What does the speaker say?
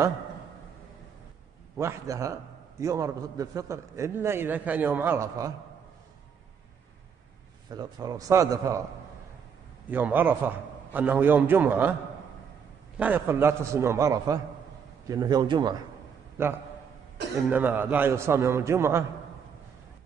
وحدها يؤمر بالفطر إلا إذا كان يوم عرفة، فلو صادف يوم عرفة أنه يوم جمعة لا يقول لا تصم يوم عرفة لأنه يوم جمعة، لا، إنما لا يصام يوم الجمعة.